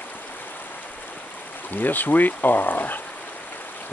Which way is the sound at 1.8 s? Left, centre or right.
Left.